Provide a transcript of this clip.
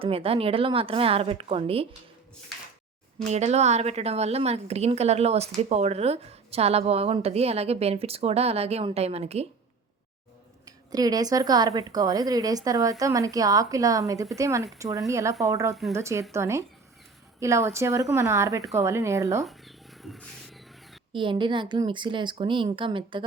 మీద నీడలో మాత్రమే ఆరబెట్టుకోండి. నీడలో ఆరబెట్టడం వల్ల మనకి గ్రీన్ కలర్లో వస్తుంది పౌడరు, చాలా బాగుంటుంది. అలాగే బెనిఫిట్స్ కూడా అలాగే ఉంటాయి మనకి. 3 డేస్ వరకు ఆరబెట్టుకోవాలి. 3 డేస్ తర్వాత మనకి ఆకు ఇలా మెదిపితే మనకి చూడండి ఎలా పౌడర్ అవుతుందో చేత్తోనే. ఇలా వచ్చే వరకు మనం ఆరబెట్టుకోవాలి నీడలో. ఈ ఎండిన ఆకులను మిక్సీలో వేసుకొని ఇంకా మెత్తగా.